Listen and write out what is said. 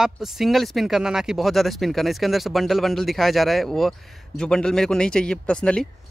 आप single spin करना, ना कि बहुत ज़्यादा स्पिन करना। इसके अंदर से बंडल वंडल दिखाया जा रहा है, वो जो बंडल मेरे को नहीं चाहिए पर्सनली।